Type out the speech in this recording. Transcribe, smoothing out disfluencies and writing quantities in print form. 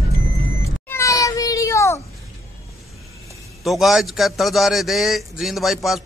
ये वीडियो। तो गाइस, कैथल जा रहे थे जींद बाईपास।